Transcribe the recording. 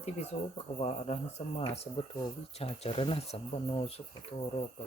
Itipi so bhagavā arahaṃ sammāsambuddho vijjācaraṇasampanno sugato loka